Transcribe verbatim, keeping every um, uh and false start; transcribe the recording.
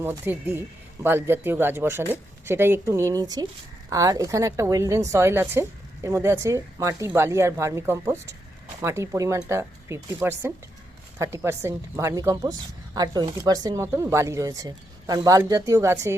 মধ্যে দিই বাল্ব জাতীয় গাছ বসালে, সেটাই একটু নিয়ে নিয়েছি। আর এখানে একটা ওয়েলডেন সয়েল আছে, এর মধ্যে আছে মাটি, বালি আর ভার্মি কম্পোস্ট। মাটির পরিমাণটা fifty percent, thirty percent vermi compost আর টোয়েন্টি পার্সেন্ট মতন বালি রয়েছে। কারণ বাল্ব জাতীয় গাছে।